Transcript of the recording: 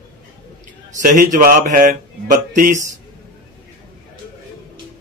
सही जवाब है 32।